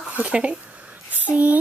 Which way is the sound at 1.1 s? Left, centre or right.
Right.